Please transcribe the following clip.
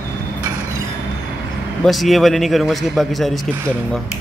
बस ये वाले नहीं करूँगा स्किप, बाकी सारी स्किप करूँगा।